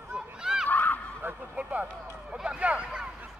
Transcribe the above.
Allez, contrôle pas. Regarde bien.